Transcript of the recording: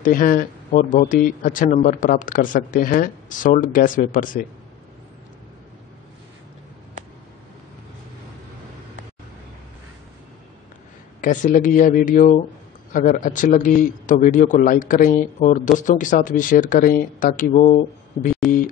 हैं और बहुत ही अच्छे नंबर प्राप्त कर सकते हैं solid gas vapour से। कैसी लगी यह वीडियो? अगर अच्छी लगी तो वीडियो को लाइक करें और दोस्तों के साथ भी शेयर करें ताकि वो भी।